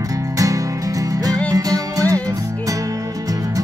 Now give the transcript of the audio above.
Drinking whiskey.